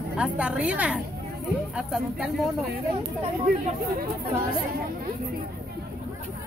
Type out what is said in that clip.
Hasta arriba, hasta donde está el mono. ¿Sabe?